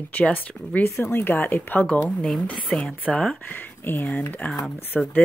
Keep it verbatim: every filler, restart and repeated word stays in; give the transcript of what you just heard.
Just recently got a puggle named Sansa, and um, so this.